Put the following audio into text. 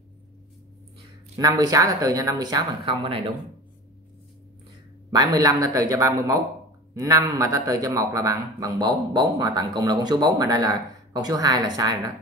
56 ta trừ cho 56 bằng 0, cái này đúng. 75 ta trừ cho 31, 5 mà ta trừ cho 1 là bằng 4, 4 mà tận cùng là con số 4 mà đây là con số 2 là sai rồi đó.